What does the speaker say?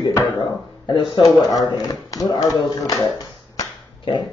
Virgo? And if so, what are they? What are those regrets? Okay.